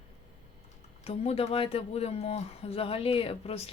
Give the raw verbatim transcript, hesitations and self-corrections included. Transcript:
Тому давайте будемо взагалі.